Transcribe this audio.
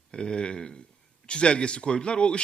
Çizelgesi koydular. O